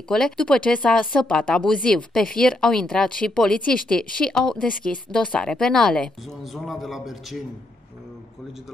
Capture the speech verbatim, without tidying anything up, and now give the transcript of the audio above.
După ce s-a săpat abuziv. Pe fir au intrat și polițiștii și au deschis dosare penale. În zona de la Berceni, colegii de